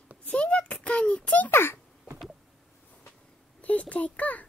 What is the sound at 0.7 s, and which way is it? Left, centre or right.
Child singing, left.